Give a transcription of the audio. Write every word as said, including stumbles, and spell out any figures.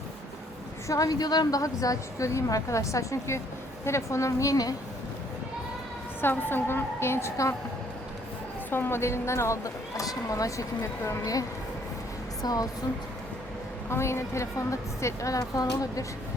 Şu an videolarım daha güzel çıkıyor değil mi arkadaşlar? Çünkü telefonum yeni. Samsung'un yeni çıkan son modelinden aldı. Aşkım bana çekim yapıyorum diye. Sağ olsun. Ama yine telefonda titretmeler falan olabilir.